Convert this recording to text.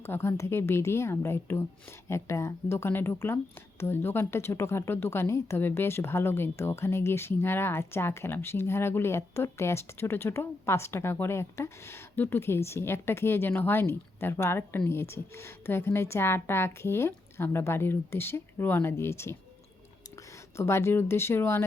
ওখান থেকে বেরিয়ে আমরা একটু একটা দোকানে ঢুকলাম। তো দোকানটা ছোটোখাটো দোকানে, তবে বেশ ভালো কিন্তু। ওখানে গিয়ে সিঙ্গারা আর চা খেলাম। সিঙ্গারাগুলি এত টেস্ট, ছোটো ছোটো, 5 টাকা করে একটা, দুটো খেয়েছি। একটা খেয়ে যেন হয়নি, তারপর আরেকটা নিয়েছি। তো এখানে চা টা খেয়ে আমরা বাড়ির উদ্দেশ্যে রওনা দিয়েছি। তো বাড়ির উদ্দেশ্যে রওনা।